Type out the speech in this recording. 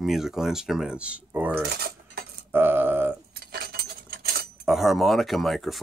musical instruments, or a harmonica microphone.